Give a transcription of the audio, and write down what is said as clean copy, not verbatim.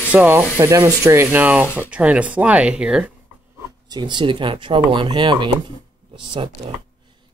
So if I demonstrate now, if I'm trying to fly it here, so you can see the kind of trouble I'm having to set the